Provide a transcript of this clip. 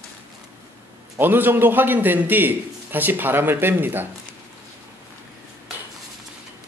어느 정도 확인된 뒤 다시 바람을 뺍니다.